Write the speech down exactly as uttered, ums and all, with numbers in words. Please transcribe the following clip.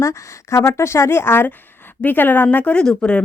খাবারটা সারি আর বিকালে রান্না করি দুপুরের।